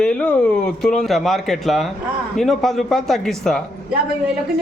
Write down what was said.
వేలు తులం మార్కెట్లో, నేను 10 రూపాయలు తగ్గిస్తా. 50,000కు.